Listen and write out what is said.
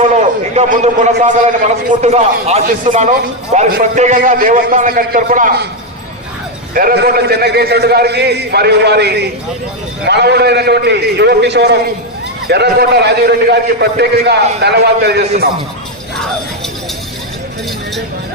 ఇంకా ముందు కొనసాగాలని మనస్ఫూర్తిగా ఆశిస్తున్నాను. వారికి ప్రత్యేకంగా దేవస్థాన కమిటీ తరఫున ఎర్రకోట చెన్నకేశవుడు గారికి మరియు వారి మనవడైనటువంటి యువకిషోరం ఎర్రకోట రాజీవ్ రెడ్డి గారికి ప్రత్యేకంగా ధన్యవాదాలు తెలియజేస్తున్నాం.